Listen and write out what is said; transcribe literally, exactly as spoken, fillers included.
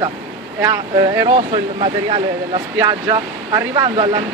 E ha eh, eroso il materiale della spiaggia, arrivando all'ambiente.